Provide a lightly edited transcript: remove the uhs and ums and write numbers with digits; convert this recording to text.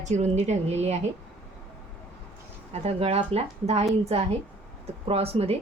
रुंदी ठेवलेली आहे. आता गळा आपला 10 इंच आहे, तर क्रॉसमध्ये.